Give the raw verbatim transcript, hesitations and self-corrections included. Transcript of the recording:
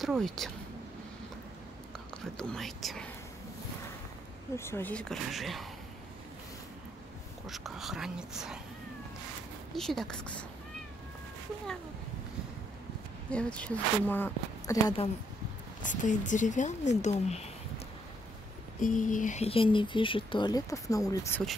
Строить? Как вы думаете? Ну все, здесь гаражи. Кошка-охранница. Иди сюда, кс-кс. Я вот сейчас думаю, рядом стоит деревянный дом, и я не вижу туалетов на улице. Очень.